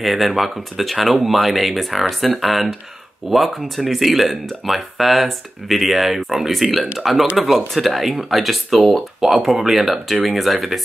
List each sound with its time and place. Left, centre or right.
0.0 s speech: centre